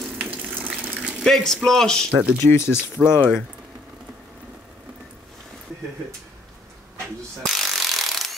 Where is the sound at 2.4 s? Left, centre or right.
Left.